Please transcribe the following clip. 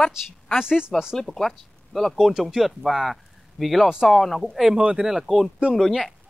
Clutch assist và slipper clutch, đó là côn chống trượt, và vì cái lò xo nó cũng êm hơn thế nên là côn tương đối nhẹ.